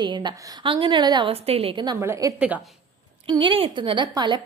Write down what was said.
ചെയ്യേണ്ട, അങ്ങനെയുള്ളൊരു അവസ്ഥയിലേക്ക് നമ്മൾ എത്തുക. ഇങ്ങനെ എത്തുന്നത് പല.